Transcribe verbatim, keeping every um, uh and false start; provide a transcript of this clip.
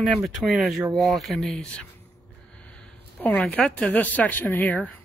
In between as you're walking these. But when I got to this section here,